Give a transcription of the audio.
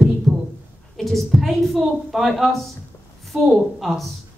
people. It is paid for by us, for us.